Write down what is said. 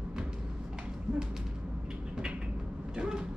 Come on. Come on.